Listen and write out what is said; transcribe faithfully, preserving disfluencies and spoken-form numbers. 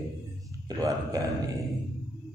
keluargane.